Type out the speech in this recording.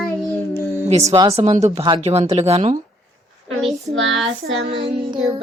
విశ్వాసమందు భాగ్యవంతులుగాను, విశ్వాసమందు.